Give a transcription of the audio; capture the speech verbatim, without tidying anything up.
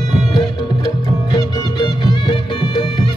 (no speech)